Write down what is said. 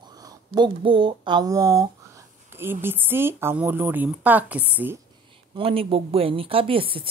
Gbogbo àwọn ibi tí àwọn olórí ń park sí, wọ́n ní gbogbo ẹ̀ ní kábíyèsí.